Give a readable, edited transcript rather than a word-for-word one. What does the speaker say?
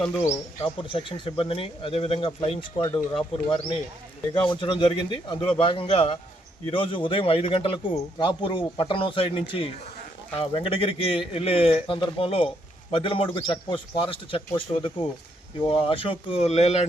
నందు రాపూర్ సెక్షన్ సిబ్బందిని, అదేవిధంగా ఫ్లయింగ్ స్క్వాడ్ రాపూర్ వారిని నిఘా ఉంచడం జరిగింది. అందులో భాగంగా ఈరోజు ఉదయం 5 గంటలకు రాపూరు పట్టణం సైడ్ నుంచి వెంకటగిరికి వెళ్ళే సందర్భంలో Maddilamadugu check post, forest check post వద్దకు అశోక్ లేలాండ్.